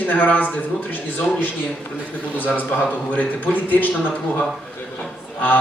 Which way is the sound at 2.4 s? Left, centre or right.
Left.